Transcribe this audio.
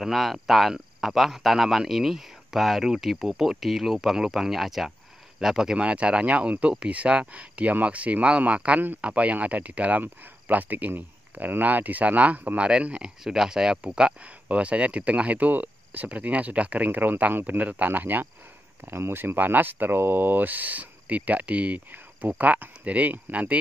Karena tanaman ini baru dipupuk di lubang-lubangnya aja. Lah bagaimana caranya untuk bisa dia maksimal makan apa yang ada di dalam plastik ini? Karena di sana kemarin sudah saya buka bahwasanya di tengah itu sepertinya sudah kering kerontang bener tanahnya. Karena musim panas terus tidak dibuka, jadi nanti.